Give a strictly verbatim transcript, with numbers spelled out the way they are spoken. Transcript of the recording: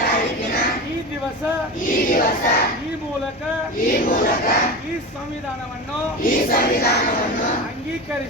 ಈ ದಿವಸ ಈ ಮೂಲಕ ಈ ಸಂವಿಧಾನವನ್ನು ಅಂಗೀಕರಿಸಿ.